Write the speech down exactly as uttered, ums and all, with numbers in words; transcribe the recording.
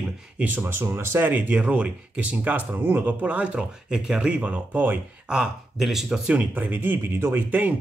Insomma, sono una serie di errori che si incastrano uno dopo l'altro e che arrivano poi a delle situazioni prevedibili dove i tempi